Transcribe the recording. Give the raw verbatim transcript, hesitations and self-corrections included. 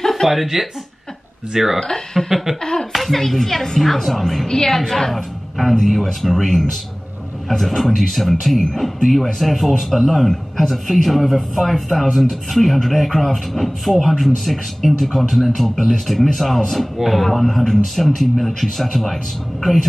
Fighter jets? Zero. Navy, U S Army, Coast Yeah, it does. Guard, and the U S Marines. As of twenty seventeen, the U S Air Force alone has a fleet of over five thousand three hundred aircraft, four hundred six intercontinental ballistic missiles, Whoa. and one hundred seventy military satellites, greater